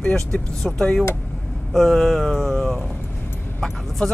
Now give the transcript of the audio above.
Este tipo de sorteio, fazer.